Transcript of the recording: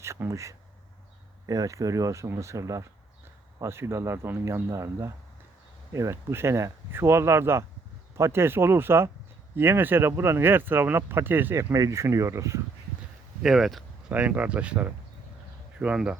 Çıkmış. Evet, görüyorsun mısırlar. Fasulyeler de onun yanlarında. Evet, bu sene çuvallarda patates olursa yeni sene buranın her tarafına patates ekmeyi düşünüyoruz. Evet sayın kardeşlerim. Şu anda.